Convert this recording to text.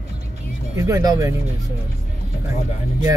He's going that way anyway, so. Car behind him. Yeah.